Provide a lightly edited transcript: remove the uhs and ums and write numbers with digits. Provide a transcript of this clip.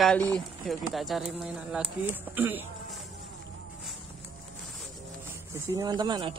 Kali, yuk kita cari mainan lagi. Di sini teman-teman ada.